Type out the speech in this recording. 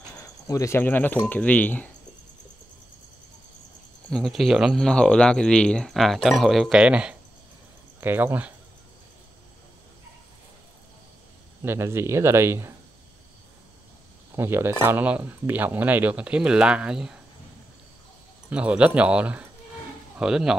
Ui, để xem chỗ này nó thủng kiểu gì. Mình cũng chưa hiểu nó hở ra cái gì. À, chắc nó hở theo ké này. Cái góc này. Đây là gì hết ra đây. Không hiểu tại sao nó bị hỏng cái này được, thế mới lạ chứ. Nó hở rất nhỏ thôi. Hở rất nhỏ.